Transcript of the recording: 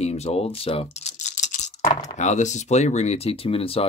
Teams old. So how this is played, we're going to take 2 minutes off.